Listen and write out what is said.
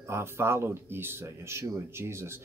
followed Isa, Yeshua, Jesus.